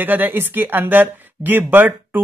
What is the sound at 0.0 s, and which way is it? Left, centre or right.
Speech, right.